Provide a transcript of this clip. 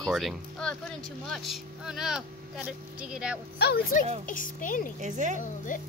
Recording. Oh, I put in too much. Oh no, gotta dig it out with Oh, it's like expanding. Is it? A little bit.